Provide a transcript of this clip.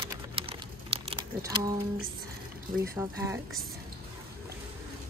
The tongs, refill packs.